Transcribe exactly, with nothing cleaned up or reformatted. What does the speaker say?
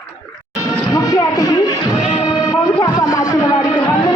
ముఖ్య అతిథి హోంశాఖ మంత్రుల వారికి వందల.